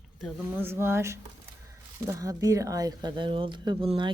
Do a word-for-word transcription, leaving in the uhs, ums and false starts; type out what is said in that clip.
Dalımız var. Daha bir ay kadar oldu ve bunlar